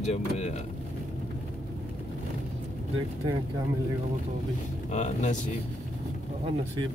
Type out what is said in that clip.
जब मजा। देखते हैं क्या मिलेगा वो तो अभी। हाँ नसीब। हाँ नसीब।